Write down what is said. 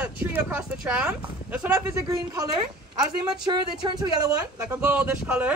Tree across the tram. This one up is a green color. As they mature, they turn to a yellow one, like a goldish color.